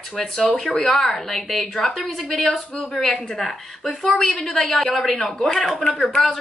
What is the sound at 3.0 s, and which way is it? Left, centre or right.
Speech, centre.